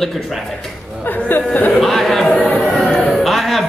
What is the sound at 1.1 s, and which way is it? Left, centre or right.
Speech, left.